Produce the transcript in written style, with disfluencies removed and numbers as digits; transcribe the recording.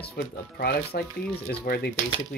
With products like these is where they basically